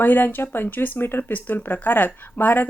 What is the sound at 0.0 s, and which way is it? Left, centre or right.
Speech, left.